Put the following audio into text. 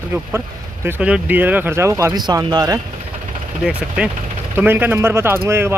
के ऊपर। तो इसका जो डीजल का खर्चा है वो काफ़ी शानदार है, तो देख सकते हैं। तो मैं इनका नंबर बता दूंगा एक बार।